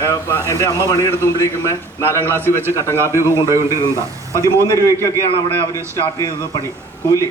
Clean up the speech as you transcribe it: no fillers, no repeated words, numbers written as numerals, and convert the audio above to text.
എന്റെ അമ്മ പണിയെടുത്തുകൊണ്ടിരിക്കുമ്പോൾ 4ാം ക്ലാസ്സിൽ വെച്ച് കട്ടൻ കാപ്പിയൊക്കെ കൊണ്ടുപോയിക്കൊണ്ടിരുന്നതാണ്. 13 രൂപയ്ക്കൊക്കെയാണ് അവിടെ അവർ സ്റ്റാർട്ട് ചെയ്തത് പണി, കൂലി.